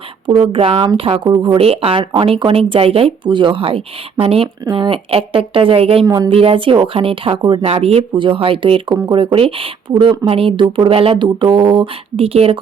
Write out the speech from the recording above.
পুরো গ্রাম ঠাকুর ঘোরে আর অনেক অনেক জায়গায় পুজো হয়। মানে একটা একটা জায়গায় মন্দির আছে, ওখানে ঠাকুর নামিয়ে পুজো হয়। তো এরকম করে করে পুরো মানে দুপুরবেলা 2টো দিকে এরকম।